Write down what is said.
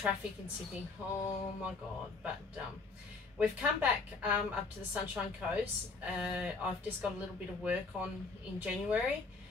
Traffic in Sydney, oh my God. But we've come back up to the Sunshine Coast. I've just got a little bit of work on in January.